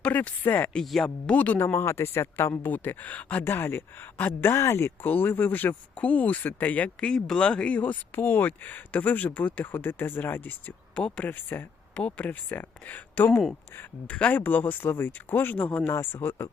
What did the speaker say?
Попри все, я буду намагатися там бути. А далі, коли ви вже вкусите, який благий Господь, то ви вже будете ходити з радістю. Попри все, попри все. Тому хай благословить кожного нас.